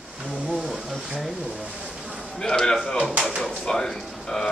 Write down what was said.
Normal or okay, or? Yeah, I mean, I felt fine.